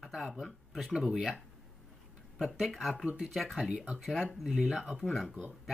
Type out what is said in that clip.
आता आपण प्रश्न बघूया. प्रत्येक आकृतीच्या खाली अक्षरात लिहिलेला अपूर्णांक.